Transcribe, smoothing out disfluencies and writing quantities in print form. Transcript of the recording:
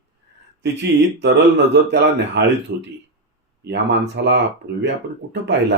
तिची तरल नजर त्याला न्याहाळीत होती. या माणसाला पूर्वी आपण कुठं पाहिलं?